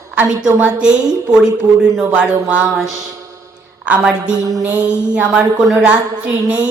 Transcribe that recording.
আমি তোমাতেই পরিপূর্ণ 12 মাস। আমার দিন নেই, আমার কোনো রাত্রি নেই।